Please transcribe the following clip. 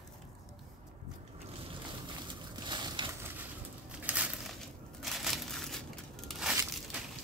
(no speech)